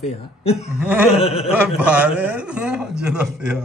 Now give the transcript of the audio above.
Ferrar. Para, né? Rodinha da ferrar.